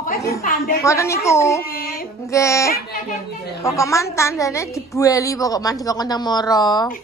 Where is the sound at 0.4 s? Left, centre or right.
Left.